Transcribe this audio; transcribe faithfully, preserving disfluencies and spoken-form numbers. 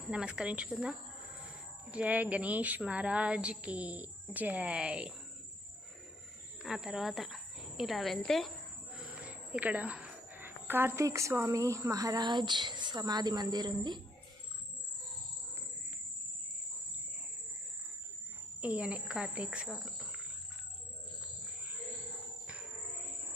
నమస్కరించుకుందాం. జై గణేష్ మహారాజ్కి జై. ఆ తర్వాత ఇలా వెళ్తే ఇక్కడ కార్తీక్ స్వామి మహారాజ్ సమాధి మందిర్ ఉంది. ఈయనే కార్తీక్ స్వామి.